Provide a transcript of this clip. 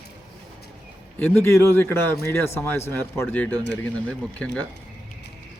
ఎందుకు ఈరోజు ఇక్కడ మీడియా సమావేశం ఏర్పాటు చేయడం జరిగిందండి? ముఖ్యంగా